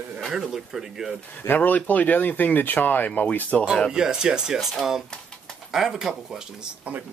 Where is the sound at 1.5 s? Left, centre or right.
Left.